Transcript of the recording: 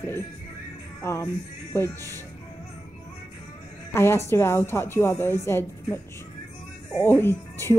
Which I asked around, talked to others, and much only two